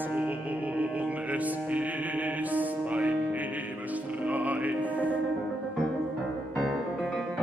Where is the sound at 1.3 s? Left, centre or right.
Right.